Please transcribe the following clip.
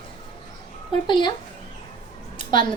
കുഴപ്പമില്ല. അപ്പം.